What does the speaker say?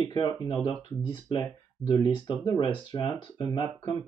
Picker in order to display the list of the restaurant, a map.